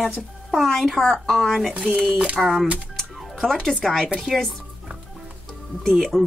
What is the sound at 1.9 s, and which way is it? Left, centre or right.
Speech, right.